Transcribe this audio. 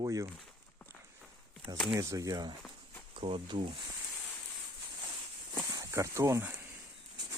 Знизу я кладу картон.